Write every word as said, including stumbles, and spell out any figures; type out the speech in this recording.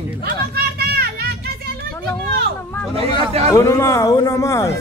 ¡Vamos, gorda! ¡Ya casi el último! Uno más, uno más.